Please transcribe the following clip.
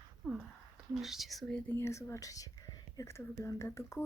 O, tu możecie sobie jedynie zobaczyć, jak to wygląda do góry.